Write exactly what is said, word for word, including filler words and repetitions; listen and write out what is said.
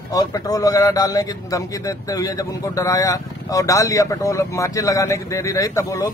और पेट्रोल वगैरह डालने की धमकी देते हुए जब उनको डराया और डाल लिया पेट्रोल, माचिस लगाने की देरी रही, तब वो लोग।